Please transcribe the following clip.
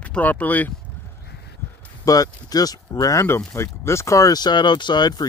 Properly, but just random. Like, this car has sat outside for